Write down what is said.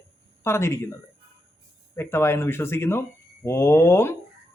പറഞ്ഞിരിക്കുന്നത്. വ്യക്തമായെന്ന് വിശ്വസിക്കുന്നു. ഓം.